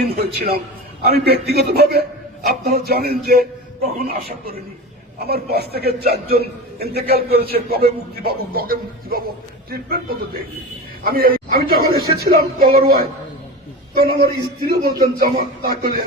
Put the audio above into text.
হয়েছিলাম। আমি ব্যক্তিগতভাবে আপনারা জানেন যে কখন আশা করিনি। আমার 5 থেকে 4 জন ইন্তেকাল করেছে, কবে মুক্তি পাবো, কবে মুক্তি পাবো, ট্রিটমেন্ট কত দেয়নি। আমি যখন এসেছিলাম কলারোয়ায়, তখন আমার স্ত্রীও বলতেন জামাত না করলে।